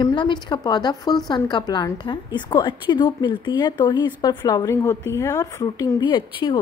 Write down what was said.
शिमला मिर्च का पौधा फुल सन का प्लांट है। इसको अच्छी धूप मिलती है तो ही इस पर फ्लावरिंग होती है और फ्रूटिंग भी अच्छी होती है।